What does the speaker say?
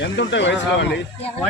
ఎంత ఉంటాయి వయసులో వాళ్ళు?